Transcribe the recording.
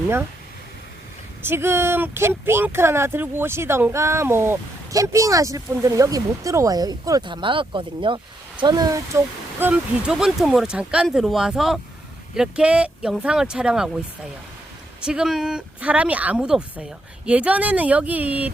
지금 캠핑카나 들고 오시던가 뭐 캠핑 하실 분들은 여기 못 들어와요. 입구를 다 막았거든요. 저는 조금 비좁은 틈으로 잠깐 들어와서 이렇게 영상을 촬영하고 있어요. 지금 사람이 아무도 없어요. 예전에는 여기